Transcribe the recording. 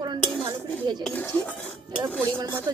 ফোড়নটা আমি ভালো করে ভেজে নিচ্ছি। এবার পরিমাণ মতো।